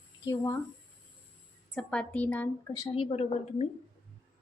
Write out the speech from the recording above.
किंवा चपाती, नान कशाही बरोबर तुम्ही.